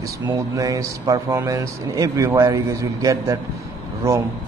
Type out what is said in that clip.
Smoothness, performance, in everywhere you guys will get that ROM.